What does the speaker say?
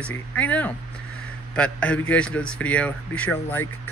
I know. But I hope you guys enjoyed this video. Be sure to like,